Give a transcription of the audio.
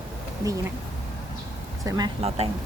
ดีไหม สวยไหมเราแต่ง